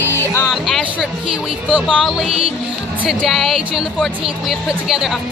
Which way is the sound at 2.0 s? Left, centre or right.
Centre.